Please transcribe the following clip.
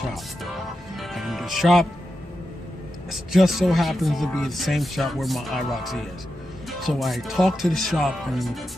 Shop. And the shop just so happens to be the same shop where my IROC-Z is. So I talked to the shop and